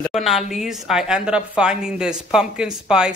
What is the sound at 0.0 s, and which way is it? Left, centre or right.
Speech, centre.